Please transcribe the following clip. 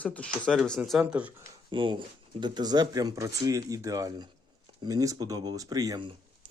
Що сервісний центр, ну, ДТЗ прям працює ідеально. Мені сподобалось, приємно.